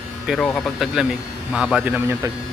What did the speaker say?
Pero kapag taglamig, mahaba din naman yung tag.